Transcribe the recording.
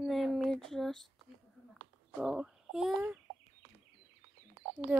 Let me just go here.